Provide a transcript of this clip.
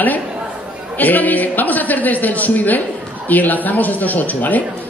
¿Vale? Vamos a hacer desde el swivel y enlazamos estos 8, ¿vale?